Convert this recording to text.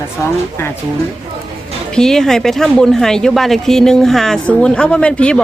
250 ผีให้ไปทำบุญให้อยู่บ้านเลขที่150เอ้าว่าแม่นผีบ